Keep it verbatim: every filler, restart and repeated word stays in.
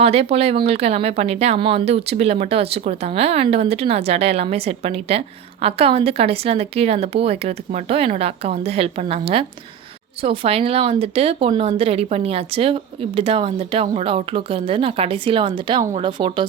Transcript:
அதே போல் இவங்களுக்கும் எல்லாமே பண்ணிவிட்டேன். அம்மா வந்து உச்சி பில்லை மட்டும் வச்சு கொடுத்தாங்க. அண்டு வந்துட்டு நான் ஜடை எல்லாமே செட் பண்ணிட்டேன். அக்கா வந்து கடைசியில் அந்த கீழே அந்த பூ வைக்கிறதுக்கு மட்டும் என்னோடய அக்கா வந்து ஹெல்ப் பண்ணாங்க. ஸோ ஃபைனலாக வந்துட்டு பொண்ணு வந்து ரெடி பண்ணியாச்சு. இப்படி தான் வந்துட்டு அவங்களோட அவுட்லுக் இருந்தது. நான் கடைசியில் வந்துட்டு அவங்களோட ஃபோட்டோஸ்.